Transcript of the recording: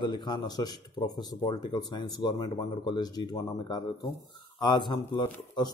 Ali Khan, associate professor political science, government Bangar college Didwana में कार्यरत हूँ। आज हम।